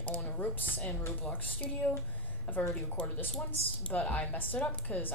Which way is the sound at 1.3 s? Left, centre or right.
Left.